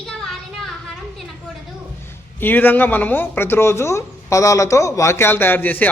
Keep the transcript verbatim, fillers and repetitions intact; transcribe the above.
వాలిన ఆహారం తినకూడదు. ఈ విధంగా మనము ప్రతిరోజు పదాలతో వాక్యాలు తయారు చేసి.